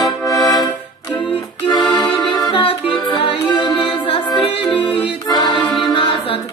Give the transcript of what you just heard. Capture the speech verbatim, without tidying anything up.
И, или втопиться, или застрелиться, или назад.